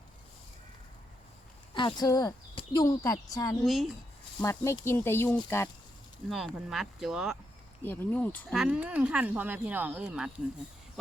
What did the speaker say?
อ้าวเธอ ยุงกัดฉัน อุ้ย หมัดไม่กินแต่ยุงกัด น้องเพิ่นมัดเจาะ อย่าไปยุ่ง คันคันพ่อแม่พี่น้องเอ้ยมัดนั่นเถอะ